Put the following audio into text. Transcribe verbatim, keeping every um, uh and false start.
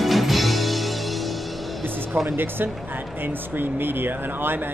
This is Colin Dixon at nScreenMedia, and I'm at